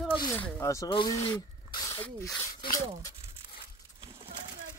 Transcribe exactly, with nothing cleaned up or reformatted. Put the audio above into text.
عاشقه بی.